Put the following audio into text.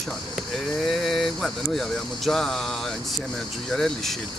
Guarda, noi avevamo già insieme a Giuliarelli scelto